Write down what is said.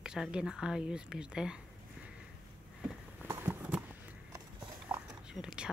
Tekrar gene A101'de şöyle.